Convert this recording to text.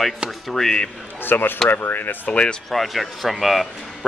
Bike for Three, So Much Forever, and it's the latest project from